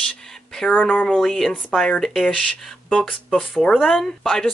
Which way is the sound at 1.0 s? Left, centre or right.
Centre.